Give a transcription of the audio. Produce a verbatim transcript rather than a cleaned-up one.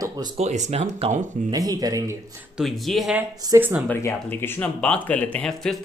तो उसको इसमें हम काउंट नहीं करेंगे। तो ये है सिक्स नंबर की एप्लीकेशन। अब बात कर लेते हैं फिफ्थ।